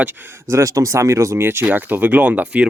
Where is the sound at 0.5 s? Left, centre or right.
Right.